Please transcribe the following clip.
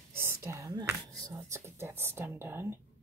Stem. So let's get that stem done.